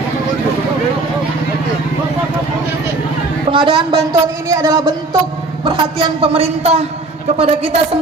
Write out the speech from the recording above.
Pengadaan bantuan ini adalah bentuk perhatian pemerintah kepada kita semua.